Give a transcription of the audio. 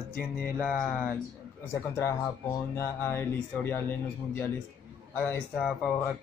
Tiene o sea, contra Japón, el historial en los mundiales está favorable.